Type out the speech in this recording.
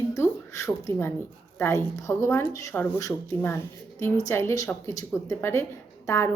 কিন্তু শক্তিমানই। তাই ভগবান সর্বশক্তিমান, তিনি চাইলে সব কিছু করতে পারে। তার।